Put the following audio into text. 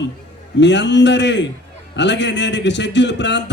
మీ అందరి అలాగే నేటి షెడ్యూల్ ప్రాంతం.